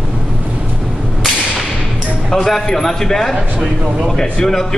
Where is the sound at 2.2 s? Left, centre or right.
Centre.